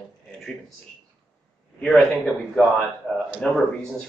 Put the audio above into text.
and treatment decisions. Here I think that we've got a number of reasons.